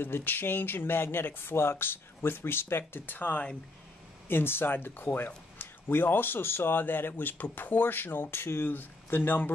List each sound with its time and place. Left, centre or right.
0.0 s speech: left
4.3 s speech: left